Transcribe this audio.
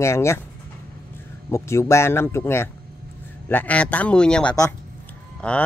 Ngàn nha, 1.350.000 là A80 nha bà con. Đó.